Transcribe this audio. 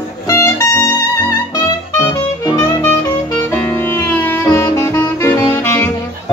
(no speech)